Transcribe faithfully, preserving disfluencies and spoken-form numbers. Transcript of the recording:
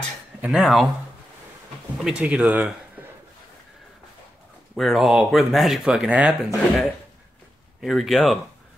And now, let me take you to the, where it all, where the magic fucking happens, all right? Here we go.